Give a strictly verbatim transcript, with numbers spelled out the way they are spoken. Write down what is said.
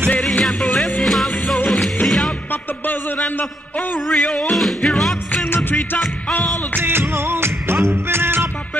Steady and bless my soul. He out popped the buzzard and the oriole. He rocks in the treetop all the day long, hopping and a popping.